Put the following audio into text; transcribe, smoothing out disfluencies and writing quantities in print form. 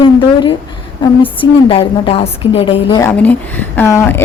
എന്തോ ഒരു മിസ്സിങ് ഉണ്ടായിരുന്നു ടാസ്കിന്റെ ഇടയിൽ. അവന്.